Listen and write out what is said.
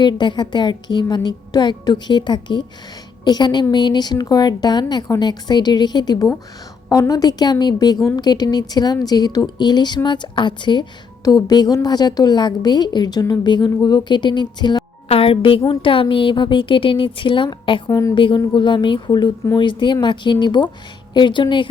দেখাতে আর কি, মানে একটু একটু খেয়ে থাকি। এখানে মেরিনেশন করার ডান, এখন এক সাইডে রেখে দিব। অন্যদিকে আমি বেগুন কেটে নিচ্ছিলাম, যেহেতু ইলিশ মাছ আছে তো বেগুন ভাজা তো লাগবেই, এর জন্য বেগুনগুলো কেটে নিচ্ছিলাম। আর বেগুনটা আমি এইভাবেই কেটে নিচ্ছিলাম। এখন বেগুনগুলো আমি হলুদ মরিচ দিয়ে মাখিয়ে নিব। এর জন্য।